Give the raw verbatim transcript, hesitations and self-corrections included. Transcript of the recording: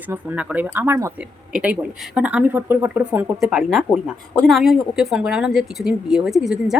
সময় ফোন না করে, আমার মতে এটাই বলে। কারণ আমি ফট করে ফট করে ফোন করতে পারি না, করি না। ওই জন্য আমি ওকে ফোন করে বললাম যে কিছুদিন বিয়ে হয়েছে, কিছুদিন যা।